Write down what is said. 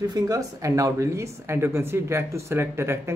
Three fingers and now release, and you can see drag to select the rectangle.